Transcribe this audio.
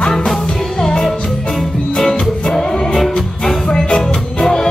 I thought you left just to be a friend till the end.